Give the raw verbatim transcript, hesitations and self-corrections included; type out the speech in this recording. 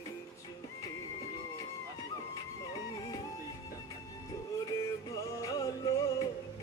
চোখে আমি তোরে ভালো।